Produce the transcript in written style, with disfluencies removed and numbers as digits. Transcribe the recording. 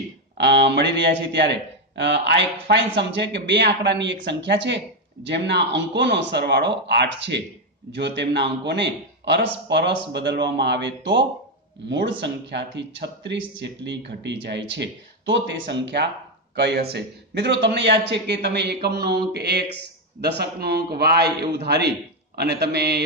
મળી રહ્યા છે ત્યારે આ એક ફાઇન સમ છે કે બે આંકડાની એક સંખ્યા છે જેમના અંકોનો સરવાળો 8 છે. જો તેમના અંકોને અરસપરસ બદલવામાં આવે તો મૂળ સંખ્યાથી 36 જેટલી ઘટી જાય છે, તો તે સંખ્યા કઈ હશે? મિત્રો, તમને યાદ છે કે તમે એકમનો અંક એક્સ, દશકનો અંક વાય એવું ધારી અને તમે